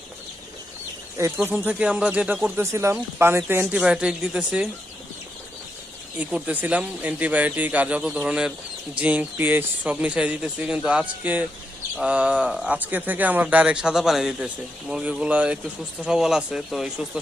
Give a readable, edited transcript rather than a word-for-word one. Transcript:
এই প্রথম থেকে আমরা যেটা করতেছিলাম, পানিতে অ্যান্টিবায়োটিক দিতেছি, করতেছিলাম অ্যান্টিবায়োটিক আর যত ধরনের জিঙ্ক, পিএইচ সব মিশাই দিতেছি। কিন্তু আজকে থেকে আমরা ডাইরেক্ট সাদা পানি দিতেছি। মুরগিগুলা একটু সুস্থ সবল আছে, তো এই সুস্থ।